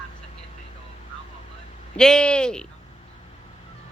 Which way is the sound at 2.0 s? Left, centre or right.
Centre.